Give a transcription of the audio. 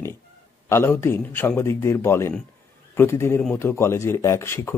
আলাউদ্দিন সাংবাদিকদের বলেন, প্রতিদিনের মতো কলেজের এক শিক্ষক।